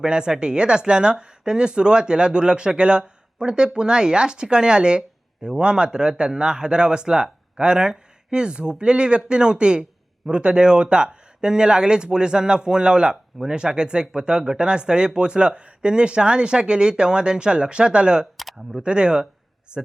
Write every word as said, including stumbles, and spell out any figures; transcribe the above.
पिण्यासाठी येत असल्यानं त्यांनी सुरुवातीला दुर्लक्ष केलं, पण ते पुन्हा याच ठिकाणी आले तेव्हा मात्र त्यांना हादरा बसला, कारण ही झोपलेली व्यक्ती नव्हती, मृतदेह होता. त्यांनी लागलीच पोलिसांना फोन लावला. गुन्हे शाखेचं एक पथक घटनास्थळी पोहोचलं. त्यांनी शहानिशा केली तेव्हा त्यांच्या लक्षात आलं, हा मृतदेह.